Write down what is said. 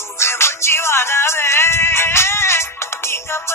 వచ్చి వానవే.